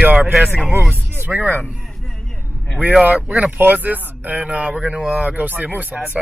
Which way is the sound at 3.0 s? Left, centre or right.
Right.